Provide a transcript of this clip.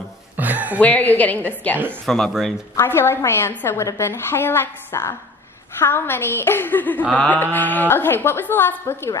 Where are you getting this guess? From my brain. I feel like my answer would have been, hey Alexa, how many? Okay, what was the last book you read?